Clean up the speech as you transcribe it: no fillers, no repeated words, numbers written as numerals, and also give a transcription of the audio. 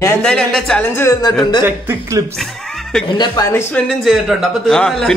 ഞാൻ എന്തായാലും എന്റെ ചലഞ്ച് തീർന്നിട്ടുണ്ട്, എന്റെ പണിഷ്മെന്റും ചെയ്തിട്ടുണ്ട്. അപ്പൊ തീർന്നല്ലോ.